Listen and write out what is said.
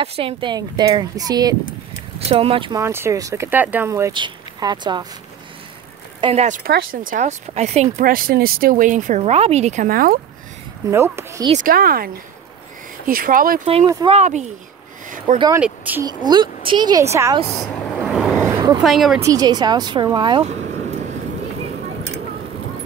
Same thing. There, you see it? So much monsters. Look at that dumb witch. Hats off. And that's Preston's house. I think Preston is still waiting for Robbie to come out. Nope, he's gone. He's probably playing with Robbie. We're going to TJ's house. We're playing over TJ's house for a while.